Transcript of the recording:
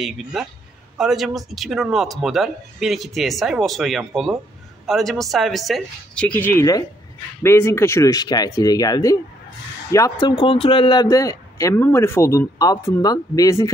İyi günler. Aracımız 2016 model 1.2 TSI Volkswagen Polo. Aracımız servise çekici ile benzin kaçırıyor şikayetiyle geldi. Yaptığım kontrollerde emme manifoldun altından benzin